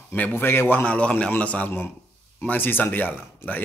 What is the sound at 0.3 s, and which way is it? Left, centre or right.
Speech, left.